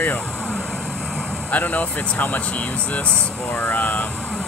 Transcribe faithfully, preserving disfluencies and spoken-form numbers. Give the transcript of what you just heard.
I don't know if it's how much you use this or um,